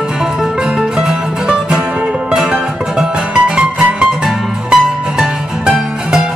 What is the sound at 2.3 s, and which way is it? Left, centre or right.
Music, centre.